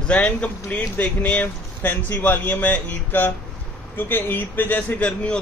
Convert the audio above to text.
Design complete देखने हैं fancy वाली मैं ईद का, क्योंकि ईद पे जैसे गर्मी।